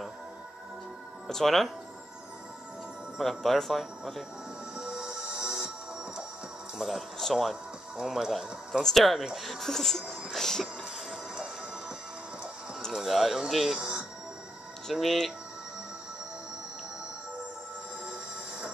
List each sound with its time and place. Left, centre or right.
1.2 s speech: centre
3.2 s speech: centre
4.7 s music: centre
6.8 s speech: centre
12.9 s speech: centre
13.7 s music: centre
14.9 s speech: centre